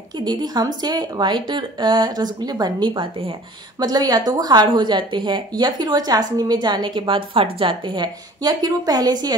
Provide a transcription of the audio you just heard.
कि दीदी हमसे वाइट रसगुल्ले बन नहीं पाते हैं, मतलब या तो वो हार्ड हो जाते हैं या फिर वो चाशनी में जाने के बाद फट जाते हैं या फिर वो पहले से ही।